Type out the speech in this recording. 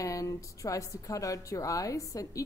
And tries to cut out your eyes, and each